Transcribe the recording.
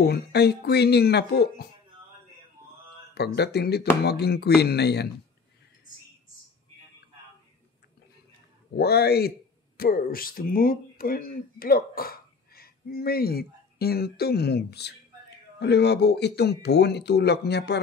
Ay queening na po. Pagdating dito, maging queen na yan. White first move and block. Mate in two moves. Halimbawa po, itong pawn, itulak niya para